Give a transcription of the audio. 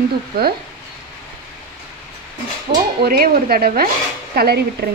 உப்பு. இப்போது ஒரே ஒரு தடவை கலரி விட்டுருங்க.